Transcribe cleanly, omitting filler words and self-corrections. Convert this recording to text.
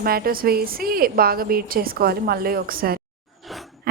Tomatoes వేసి బాగా beat చేసుకోవాలి మళ్ళీ ఒకసారి.